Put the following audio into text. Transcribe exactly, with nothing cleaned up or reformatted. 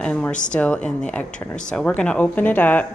And we're still in the egg turner. So we're gonna open it up.